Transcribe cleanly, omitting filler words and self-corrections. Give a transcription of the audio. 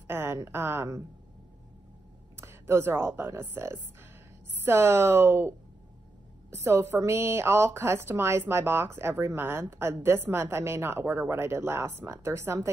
And those are all bonuses. So for me, I'll customize my box every month. This month, I may not order what I did last month. There's some